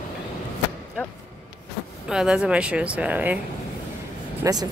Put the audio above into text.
Oh, well, those are my shoes, by the way. Nice and